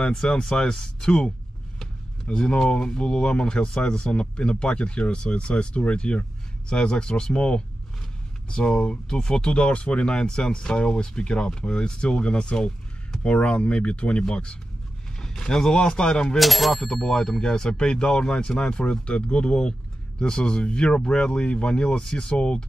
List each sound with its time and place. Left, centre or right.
0.1 s speech: centre
16.3 s speech: centre
16.8 s speech: centre